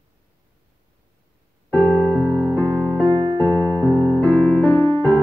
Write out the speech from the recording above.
(no speech)